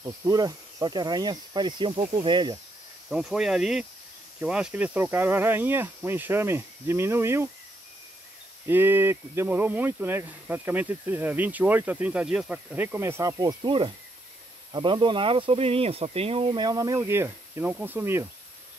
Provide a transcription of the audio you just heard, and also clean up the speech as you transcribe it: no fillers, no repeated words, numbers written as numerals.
Postura, só que a rainha parecia um pouco velha. Então foi ali que eu acho que eles trocaram a rainha, o enxame diminuiu e demorou muito, né? Praticamente 28 a 30 dias para recomeçar a postura. Abandonaram a sobrinha, só tem o mel na melgueira, que não consumiram.